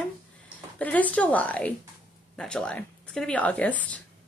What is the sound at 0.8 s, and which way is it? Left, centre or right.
Speech, centre.